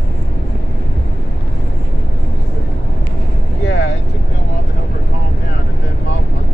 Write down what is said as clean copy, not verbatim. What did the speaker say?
Yeah, it took me a while to help her calm down, and then